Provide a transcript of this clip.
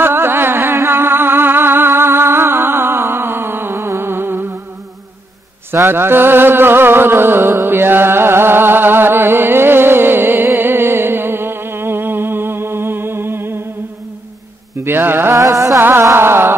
कहना सतगुर प्यारे नूं। ब्यासा।